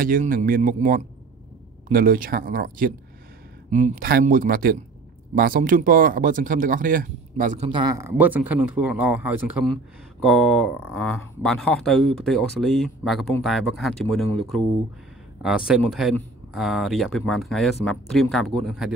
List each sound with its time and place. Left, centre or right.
0.0 s speech: right; by 18.9 s centre